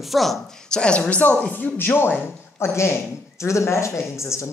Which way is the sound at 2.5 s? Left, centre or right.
Left.